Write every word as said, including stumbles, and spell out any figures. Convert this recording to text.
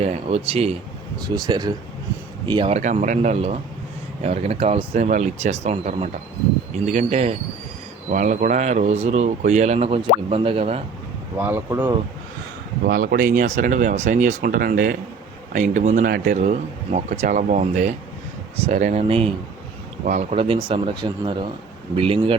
వచ్చి చూశారు. ఎవరికి అమ్మరండి వాళ్ళు, ఎవరికైనా కావాల్స్తే వాళ్ళు ఇచ్చేస్తూ ఉంటారన్నమాట. ఎందుకంటే వాళ్ళు కూడా రోజు కొయ్యాలన్నా కొంచెం ఇబ్బందే కదా. వాళ్ళు కూడా వాళ్ళు కూడా ఏం చేస్తారంటే వ్యవసాయం చేసుకుంటారండి. ఆ ఇంటి ముందు నాటారు, మొక్క చాలా బాగుంది. సరేనని వాళ్ళు కూడా దీన్ని సంరక్షిస్తున్నారు. బిల్డింగ్.